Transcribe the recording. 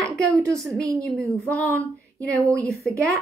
Let go doesn't mean you move on, you know, or you forget.